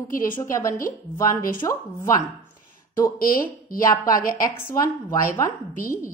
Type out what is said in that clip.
की रेशो क्या बन गई, 1:1। तो A ये आपका आ गया x1 y1, B।